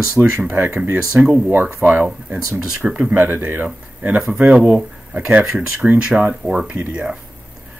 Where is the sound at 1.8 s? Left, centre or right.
Right.